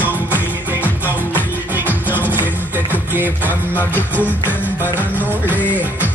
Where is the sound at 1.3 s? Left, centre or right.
Right.